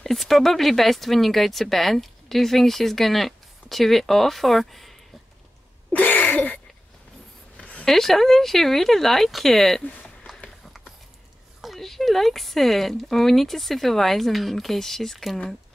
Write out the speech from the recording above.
It's probably best when you go to bed. Do you think she's gonna chew it off or? It's something she really likes it. She likes it. Well, we need to supervise in case she's gonna.